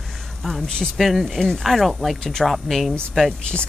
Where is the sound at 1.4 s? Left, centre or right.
Centre.